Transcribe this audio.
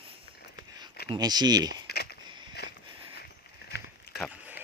แม่ชี ครับ